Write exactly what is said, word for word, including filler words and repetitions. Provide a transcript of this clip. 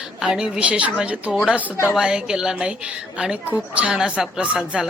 आणि विशेष म्हणजे थोडा सुद्धा वाया गेला नाही आणि खूप छान असा प्रसाद झाला.